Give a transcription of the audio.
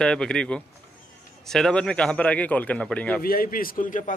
है बकरी को सैदाबाद में कहाँ पर आके कॉल करना पड़ेगा? VIP school के पास।